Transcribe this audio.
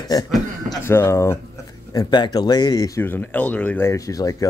So, in fact, a lady, she was an elderly lady. She's like,